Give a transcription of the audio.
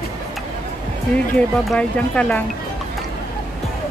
Sige, bye-bye. Diyan ka lang.